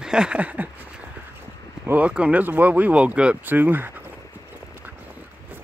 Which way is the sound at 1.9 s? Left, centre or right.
Right.